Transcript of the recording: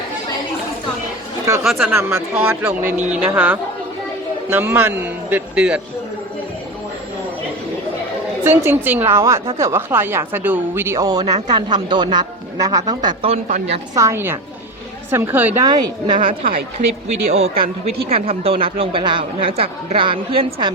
ก็จะนำมาทอดลงในนี้นะคะ น้ำมันเดือดๆ ซึ่งจริงๆ แล้วอะถ้าเกิดว่าใครอยากจะดูวิดีโอนะ การทำโดนัทนะคะ ตั้งแต่ต้นตอนยัดไส้เนี่ยแซมเคยได้นะคะถ่ายคลิปวิดีโอการวิธีการทำโดนัทลงไปแล้วนะคะจากร้านเพื่อนแซม